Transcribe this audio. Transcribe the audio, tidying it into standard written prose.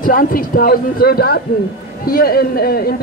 20.000 Soldaten hier in.